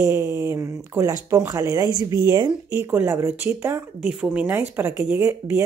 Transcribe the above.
Con la esponja le dais bien y con la brochita difumináis para que llegue bien.